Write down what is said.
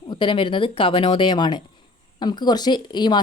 ഉത്തരം വരുന്നത് കവനോദയമാണ്. നമുക്ക് കുറച്ച് ഈ മാസം.